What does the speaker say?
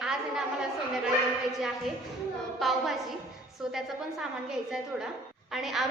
आज आहे ना आम्हाला संध्याकाळी बनवायची आहे पावभाजी. सो त्याचं पण सामान घ्यायचं आहे थोडा. आणि.